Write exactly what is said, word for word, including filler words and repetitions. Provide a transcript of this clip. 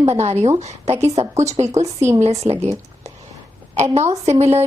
बना रही हूँ ताकि सब कुछ बिल्कुल सीमलेस लगे। And now similar.